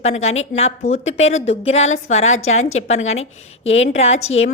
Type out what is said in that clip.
చెప్పాను కానీ నా పూర్తి పేరు దుగ్గిరాల స్వరాజ్య అని చెప్పాను కానీ ఏంట్రాజ్ ఏం